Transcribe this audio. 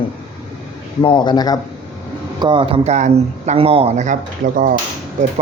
หม้อกันนะครับ ก็ทำการตั้งหม้อนะครับ แล้วก็เปิดไฟ